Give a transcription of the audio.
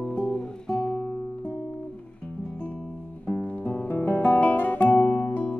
(no speech)